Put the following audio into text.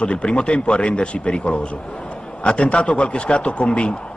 Del primo tempo a rendersi pericoloso. Ha tentato qualche scatto con Bin.